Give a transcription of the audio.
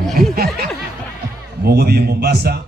Mũgũthiĩ Mombasa.